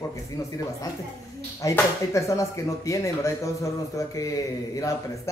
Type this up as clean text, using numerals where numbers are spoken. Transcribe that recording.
Porque sí nos sirve bastante. Hay personas que no tienen, ¿verdad? Y todos solo nos toca que ir a prestar.